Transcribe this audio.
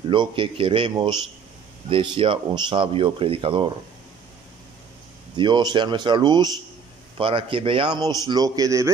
lo que queremos, decía un sabio predicador. Dios sea nuestra luz para que veamos lo que debemos.